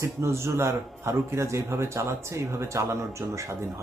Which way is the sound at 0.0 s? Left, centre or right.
Right.